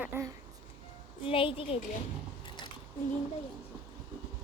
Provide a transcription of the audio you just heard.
Lady geliyor. Linda gelecek.